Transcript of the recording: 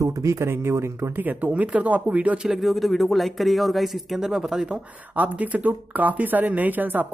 Suit भी करेंगे वो रिंगटोन, ठीक है। तो उम्मीद करता हूँ आपको वीडियो अच्छी लग रही होगी, तो वीडियो को लाइक करिएगा। और गाइस इसके अंदर मैं बता देता हूँ, आप देख सकते हो काफी सारे नए चैनल्स आपको।